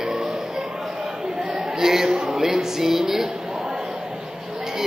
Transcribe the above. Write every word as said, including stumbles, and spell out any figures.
Pietro Lenzini, que